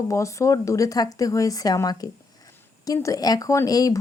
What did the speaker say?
বছর দূরে থাকতে হয়েছে আমাকে, কিন্তু এখন এই।